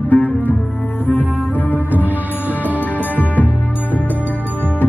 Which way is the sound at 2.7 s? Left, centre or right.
Left.